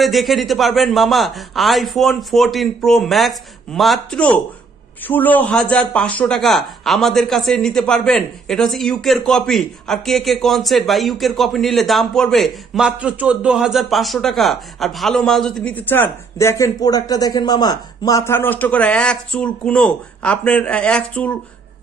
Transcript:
দেখে নিতে পারবেন মামা। IPhone 14 pro max মাত্র 16,500 টাকা আমাদের কাছে নিতে পারবেন। এটা হচ্ছে ইউকের কপি। আর কে কে কনসেপ্ট বা ইউকের কপি নিলে দাম পড়বে মাত্র 14,500 টাকা। আর ভালো মাল যদি নিতে চান, দেখেন প্রোডাক্টটা দেখেন মামা, মাথা নষ্ট করা, এক চুল কোনো আপনার এক চুল।